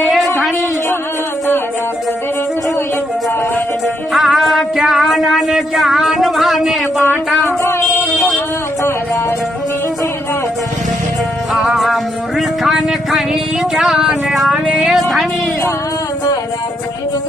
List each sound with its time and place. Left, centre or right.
4.1 s music: centre
8.1 s a sound: left
11.5 s music: centre